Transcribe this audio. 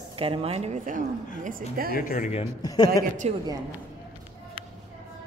Got a mind of its own. Yes, it does. Your turn again. So I get two again. Huh?